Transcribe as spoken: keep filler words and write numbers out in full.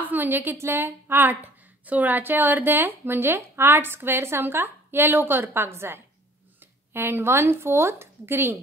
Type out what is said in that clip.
म्हणजे कितले? आठ. सोळाचे अर्धे म्हणजे आठ स्क्वेअर्स आमकां येलो करपाक जाय and one fourth green.